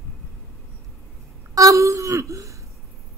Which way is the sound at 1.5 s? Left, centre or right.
Right.